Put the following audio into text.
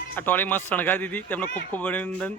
આ ટોલી મસ્ત શણગારી દીધી, તેમનો ખૂબ ખૂબ અભિનંદન.